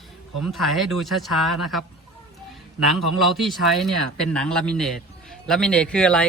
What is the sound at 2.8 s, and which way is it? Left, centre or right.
A man's voice, centre.